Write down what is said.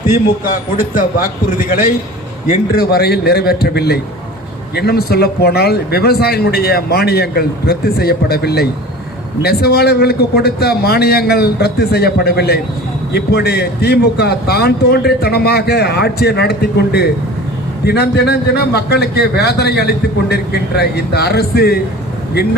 திமுக கொடுத்த வாக்குறுதிகளை இன்று வரையில் நிறைவேற்றவில்லை. இன்னும் சொல்லப்போனால் விவசாயிகளுடைய மானியங்கள் ரத்து செய்யப்படவில்லை, நெசவாளர்களுக்கு கொடுத்த மானியங்கள் ரத்து செய்யப்படவில்லை. இப்படி திமுக தான் தோன்றித்தனமாக ஆட்சியை நடத்தி கொண்டு தினம் தினம் தினம் மக்களுக்கு வேதனை அளித்துக் கொண்டிருக்கின்ற இந்த அரசு இன்னும்.